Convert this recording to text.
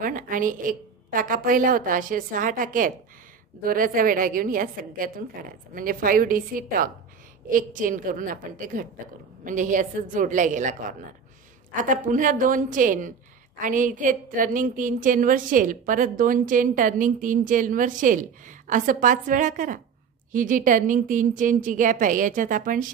आणि एक टाका पहिला होता, असे सहा टाके आहेत. दोऱ्याचा वेढा घेऊन या सगळ्यातून काढायचा, म्हणजे 5 DC talk. एक चेन करून आपण ते घट्ट करू, म्हणजे हे असं जोडल्या गेला कॉर्नर. आता पुन्हा दोन चेन आणि इथे टर्निंग तीन चेनवर शेल, परत दोन चेन, टर्निंग तीन चेनवर शेल, असं पाच वेळा करा. ही जी टर्निंग तीन चेनची गॅप आहे, याच्यात आपण.